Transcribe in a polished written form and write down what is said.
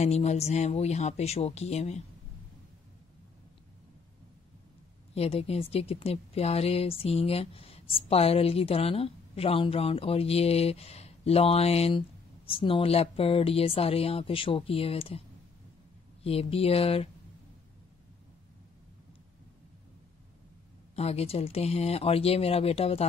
Animals हैं वो यहाँ पे शो किए हुए हैं। ये देखें इसके कितने प्यारे सींग हैं, स्पाइरल की तरह ना, राउंड राउंड। और ये lion, snow leopard, ये सारे यहाँ पे शो किए हुए थे। ये बियर। आगे चलते हैं। और ये मेरा बेटा बता